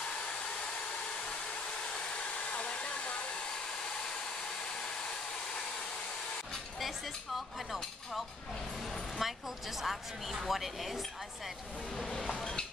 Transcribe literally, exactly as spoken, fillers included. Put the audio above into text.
This is called ขนมครก Michael just asked me what it is. I said.